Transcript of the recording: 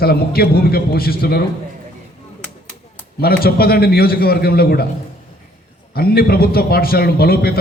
చాలా ముఖ్య భూమిక పోషిస్తున్నారు. మన చొప్పదండి నియోజకవర్గంలో కూడా అన్ని ప్రభుత్వ పాఠశాలను బలోపేతం.